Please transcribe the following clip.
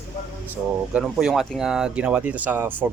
So, ganun po yung ating ginawa dito sa Ford.